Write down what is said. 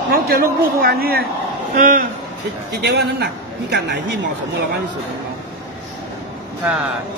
น้องเจอลูกเมื่อวานนี้ไง เจเจว่าน้ำหนักพิกัดไหนที่เหมาะสมกับเรามากที่สุดของเรา ถ้า